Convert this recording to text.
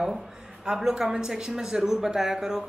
आप लोग comment section में ज़रूर बताया करो।